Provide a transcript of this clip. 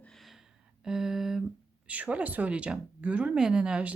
Şöyle söyleyeceğim. Görülmeyen enerjiler.